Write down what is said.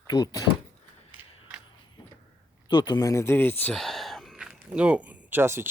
Тут у мене, дивіться, ну, час від